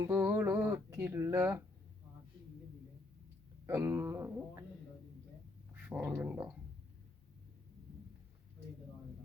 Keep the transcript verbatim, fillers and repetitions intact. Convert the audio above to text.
ഓർക്കില്ല. ഒന്ന് ഫോണിലുണ്ടോ?